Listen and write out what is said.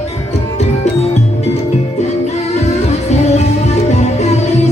(no speech)